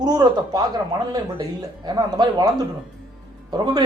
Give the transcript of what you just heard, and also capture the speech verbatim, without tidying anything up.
குரூரத்தை பார்க்குற மனநிலை நம்மள்ட்ட இல்லை. ஏன்னா அந்த மாதிரி வளர்ந்துட்டணும். ரொம்ப பெரிய.